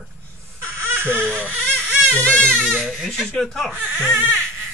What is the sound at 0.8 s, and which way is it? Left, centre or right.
Baby cry, right.